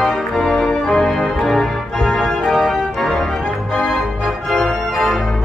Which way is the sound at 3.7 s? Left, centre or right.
Centre.